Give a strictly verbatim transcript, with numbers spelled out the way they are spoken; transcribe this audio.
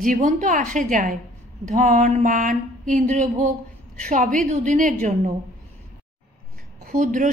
জীবন তো আসে যায়, ধন মান ইন্দ্রিয়ভোগ সবই দুদিনের জন্য। ক্ষুদ্র।